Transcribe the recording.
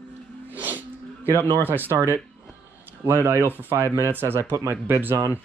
Get up north, I start it, let it idle for 5 minutes as I put my bibs on.